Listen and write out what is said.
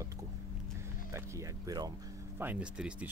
Taki jakby romb. Fajny, stylistyczny.